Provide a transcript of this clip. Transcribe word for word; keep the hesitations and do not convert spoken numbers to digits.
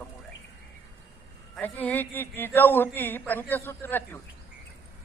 आहे. अशी ही जी जिजाऊ होती, ही पंचसूत्राची होती.